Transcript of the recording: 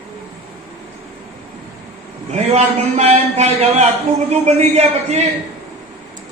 ઘણીવાર મનમાં એમ થાય કે હવે આટલું બધું બની ગયા પછી.